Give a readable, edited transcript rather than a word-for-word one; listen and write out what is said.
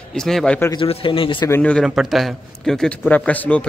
इसमें वाइपर की जरूरत है नहीं जैसे वेन्यू वगैरह में पड़ता है, क्योंकि तो पूरा आपका स्लोप।